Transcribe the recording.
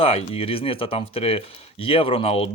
І різниця там в 3 євро на одну.